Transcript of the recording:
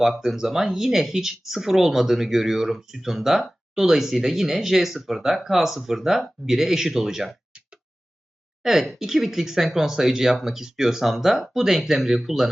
Baktığım zaman yine hiç sıfır olmadığını görüyorum sütunda. Dolayısıyla yine J0'da K0'da 1'e eşit olacak. Evet, 2 bitlik senkron sayıcı yapmak istiyorsam da bu denklemleri kullanarak.